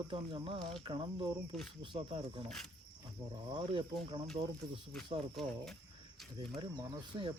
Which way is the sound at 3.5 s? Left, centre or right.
Centre.